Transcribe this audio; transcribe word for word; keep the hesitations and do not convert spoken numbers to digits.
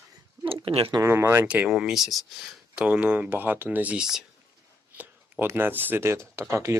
Ну, звісно, воно маленьке, йому місяць, то воно багато не з'їсть. Одне сидить, така клітка.